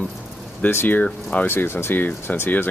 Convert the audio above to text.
This year, obviously, since he isn't